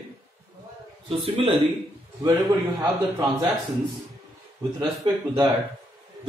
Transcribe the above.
So similarly, wherever you have the transactions with respect to that,